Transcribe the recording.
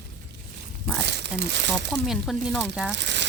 มาอันตอบคอมเมนต์เพิ่นพี่น้องจ้า